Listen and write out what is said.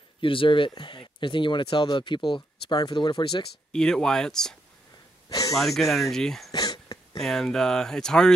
You deserve it. Anything you want to tell the people aspiring for the Winter 46? Eat at Wyatt's. A lot of good energy. And it's harder.